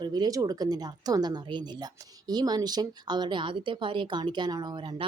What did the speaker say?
Privilege കൊടുക്കുന്നതിന്റെ അർത്ഥം എന്താണെന്ന് അറിയുന്നില്ല. ഈ മനുഷ്യൻ അവരുടെ ആദ്യത്തെ ഭാര്യയെ കാണിക്കാനാണോ രണ്ടാം.